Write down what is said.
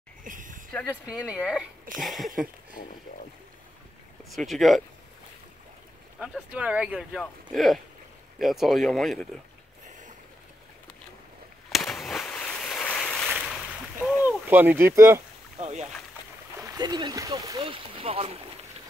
Should I just pee in the air? Oh my god. Let's see what you got. I'm just doing a regular jump. Yeah. Yeah, that's all I want you to do. Ooh. Plenty deep there? Oh, yeah. It didn't even go close to the bottom.